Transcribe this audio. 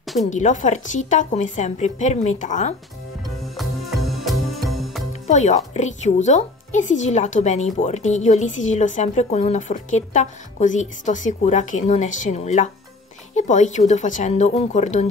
Quindi l'ho farcita come sempre per metà, poi ho richiuso e sigillato bene i bordi. Io li sigillo sempre con una forchetta, così sto sicura che non esce nulla. E poi chiudo facendo un cordoncino.